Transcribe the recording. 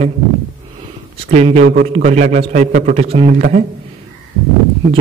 Screen के ऊपर gorilla glass 5 का प्रोटेक्शन मिलता है।